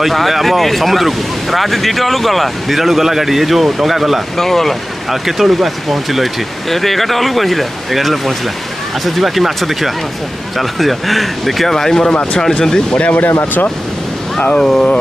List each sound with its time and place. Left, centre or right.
0.0 s speech: centre
4.4 s speech: centre
5.1 s speech: centre
13.0 s speech: left
14.6 s speech: centre